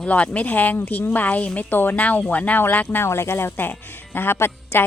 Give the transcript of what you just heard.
หลอดไม่แทงทิ้งใบ ไม่โตเน่าหัวเน่ารากเน่าอะไรก็แล้วแต่นะคะ ปัจจัย